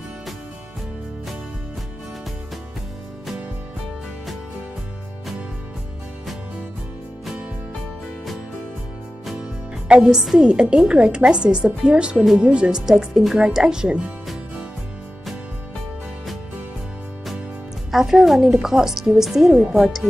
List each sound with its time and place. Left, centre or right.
9.8 s a woman's voice: centre
17.9 s a woman's voice: centre